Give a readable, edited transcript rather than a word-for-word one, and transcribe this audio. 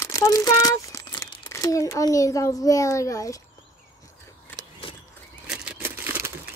From Dad. Cheese and onions are really good.